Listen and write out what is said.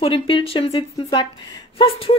Vor dem Bildschirm sitzt und sagt, was tun